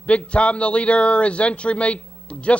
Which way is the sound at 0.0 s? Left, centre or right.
Left.